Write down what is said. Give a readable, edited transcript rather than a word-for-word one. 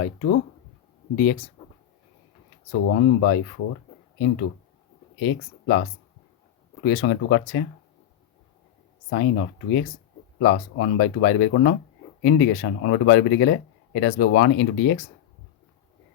By two dx. So 1 by 4 into x plus two এর সঙ্গে two কাটছে, sine of two x plus 1 by 2 বাইরে বের করে নাও। Integration 1 by 2 বাইরে বেরিয়ে গেলে এটা আসবে one into dx.